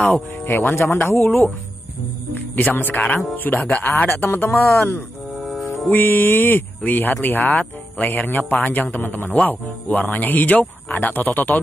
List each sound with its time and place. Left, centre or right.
0.0 s speech: left
2.3 s speech: left
5.3 s music: centre
5.9 s speech: left